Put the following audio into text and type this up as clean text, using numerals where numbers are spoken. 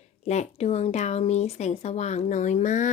และดวงดาวมีแสงสว่างน้อยมาก